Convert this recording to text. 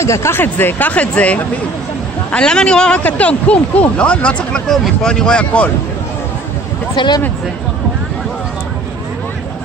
רגע, קח את זה, קח את זה. למה אני רואה רק כתום? קום, קום. לא, לא צריך לקום, מפה אני רואה הכל. תצלם את זה.